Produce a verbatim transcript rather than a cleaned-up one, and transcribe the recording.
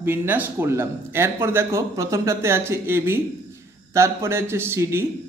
বিন্যাস করলাম। এরপর দেখো প্রথমটাতে আছে এবি, তারপরে আছে সিডি।